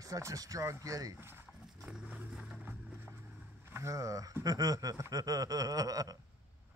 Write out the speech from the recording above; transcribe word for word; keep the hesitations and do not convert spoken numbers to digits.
Such a strong kitty.